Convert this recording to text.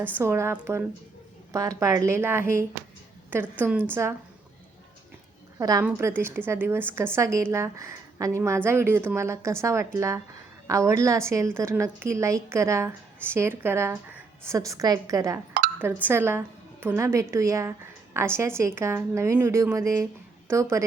सोहळा आपण पार पाडलेला आहे. तर तुमचा रामप्रतिष्ठेचा दिवस कसा गेला आणि माझा व्हिडिओ तुम्हाला कसा वाटला, आवडला असेल तर नक्की लाईक करा, शेअर करा, सबस्क्राईब करा. तर चला पुन्हा भेटूया अशाच एका नवीन व्हिडिओमध्ये. तोपर्यंत.